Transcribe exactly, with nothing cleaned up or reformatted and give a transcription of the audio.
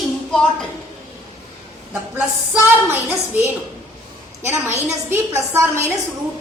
Important. இந்த plus R minus வேணும். ஏன்னா minus b plus or minus root.